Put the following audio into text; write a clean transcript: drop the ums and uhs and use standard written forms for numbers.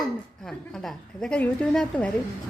ആ കണ്ടാ, ഇതൊക്കെ യൂട്യൂബിനകത്ത് വരും.